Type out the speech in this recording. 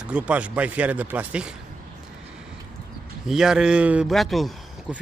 Grupaj by Fiare de plastic. Iar băiatul cu